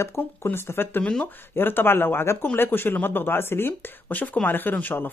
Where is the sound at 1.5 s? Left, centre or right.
Left.